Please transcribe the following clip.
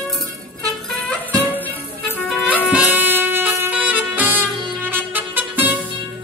(no speech)